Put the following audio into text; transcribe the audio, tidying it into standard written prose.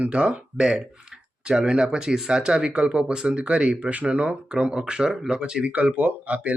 The bed. ચાલો, એના પછી સાચા વિકલ્પો પસંદ કરી પ્રશ્નનો ક્રમ અક્ષર પછી વિકલ્પો આપેલા.